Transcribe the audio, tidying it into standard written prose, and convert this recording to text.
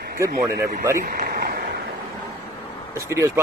Good morning, everybody. This video is brought